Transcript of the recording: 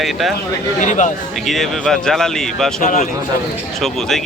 এটা গিরিবাজ। গিরিবাজ, জালালি বা সবুজ? সবুজ। এই।